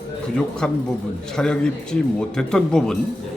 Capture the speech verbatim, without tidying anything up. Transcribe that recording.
부족한 부분, 사려 깊지 못했던 부분.